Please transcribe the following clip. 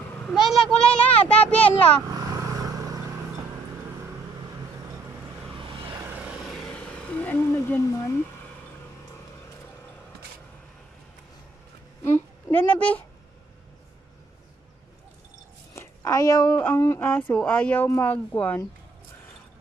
Layla, kulay la, tapien la. Ano na dyan man? Yan na, be. Ayaw ang aso, ayaw magwan.